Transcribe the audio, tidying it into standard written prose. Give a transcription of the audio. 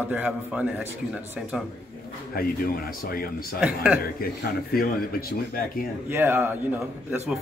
Out there having fun and executing at the same time. How you doing? I saw you on the sideline there, kind of feeling it, but you went back in. Yeah, you know, that's what